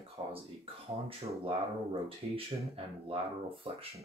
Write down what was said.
Cause a contralateral rotation and lateral flexion.